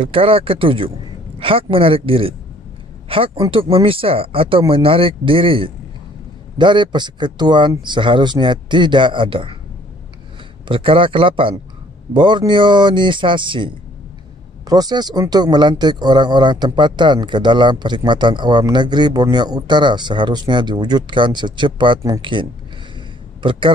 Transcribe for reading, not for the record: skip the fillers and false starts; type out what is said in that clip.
Perkara ketujuh, hak menarik diri. Hak untuk memisah atau menarik diri dari persekutuan seharusnya tidak ada. Perkara ke-8, Borneonisasi. Proses untuk melantik orang-orang tempatan ke dalam perkhidmatan awam negeri Borneo Utara seharusnya diwujudkan secepat mungkin. Perkara